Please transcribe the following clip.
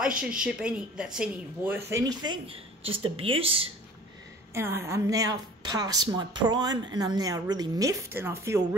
Relationship that's any worth anything, just abuse. And I'm now past my prime, and I'm now really miffed, and I feel